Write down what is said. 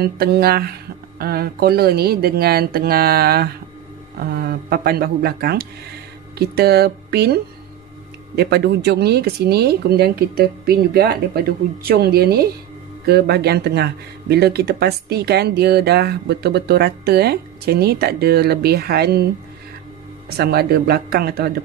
Tengah collar ni dengan tengah papan bahu belakang, kita pin daripada hujung ni ke sini, kemudian kita pin juga daripada hujung dia ni ke bahagian tengah. Bila kita pastikan dia dah betul-betul rata, macam ni, tak ada lebihan sama ada belakang atau.